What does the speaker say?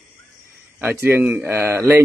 ច្រៀងលេង។